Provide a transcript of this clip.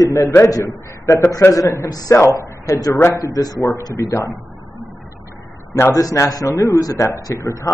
Medvedev that the president himself had directed this work to be done. Now, this national news at that particular